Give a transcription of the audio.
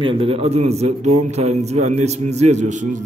Yerlere adınızı, doğum tarihinizi ve anne isminizi yazıyorsunuz.